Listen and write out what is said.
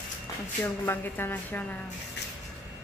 Museum Kebangkitan Nasional.